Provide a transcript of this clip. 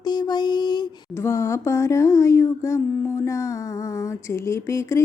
Why ద్వాపరయుగమున చిలిపి.